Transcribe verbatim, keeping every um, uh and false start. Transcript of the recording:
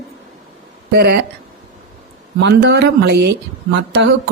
பெற மந்தார மலையை மத்தாக.